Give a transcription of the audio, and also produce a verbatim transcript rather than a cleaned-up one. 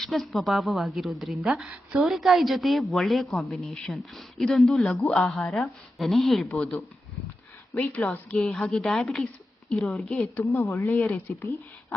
ಉಷ್ಣ ಸ್ವಭಾವವಾಗಿರೋದ್ರಿಂದ ಸೋರೆಕಾಯಿ ಜೊತೆ ಒಳ್ಳೆಯ ಕಾಂಬಿನೇಷನ್. ಇದೊಂದು ಲಘು ಆಹಾರ ಅಂತಲೇ ಹೇಳ್ಬೋದು. ವೆಯ್ಟ್ ಲಾಸ್ಗೆ ಹಾಗೆ ಡಯಾಬಿಟಿಸ್ ಇರೋರಿಗೆ ತುಂಬ ಒಳ್ಳೆಯ ರೆಸಿಪಿ.